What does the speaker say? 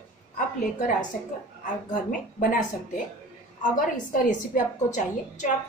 आप लेकर आ सकते, आप घर में बना सकते हैं। अगर इसका रेसिपी आपको चाहिए तो आप।